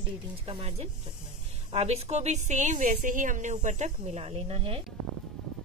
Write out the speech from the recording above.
1.5 inch का margin रखना है। अब इसको भी सेम वैसे ही हमने ऊपर तक मिला लेना है।